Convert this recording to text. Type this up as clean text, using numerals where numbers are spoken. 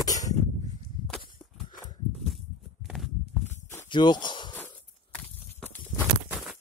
Жок.